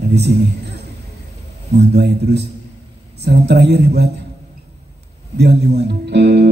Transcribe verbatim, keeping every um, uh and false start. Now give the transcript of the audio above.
Di sini. Mohon doanya terus. Salam terakhir buat The Only One.